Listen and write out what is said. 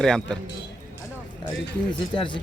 आहे अंतर? 350-400.